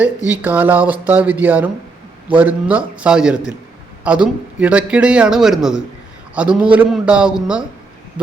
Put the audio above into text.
ഈ കാലാവസ്ഥാ വ്യതിയാനം വരുന്ന സാഹചര്യത്തിൽ, അതും ഇടയ്ക്കിടെയാണ് വരുന്നത്, അതുമൂലമുണ്ടാകുന്ന.